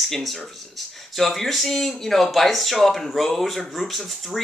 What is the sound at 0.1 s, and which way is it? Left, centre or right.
Speech, centre.